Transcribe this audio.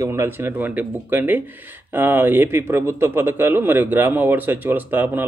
ఉండాల్సినటువంటి బుక్ అండి. ఏపీ ప్రభుత్వ పథకాలు మరియు గ్రామ వార్డు సచివాలయ స్థాపన.